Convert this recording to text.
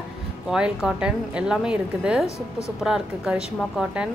வாயில் காட்டன் எல்லாமே இருக்குது. சூப்பர் சூப்பராக இருக்குது. கரிஷ்மா காட்டன்.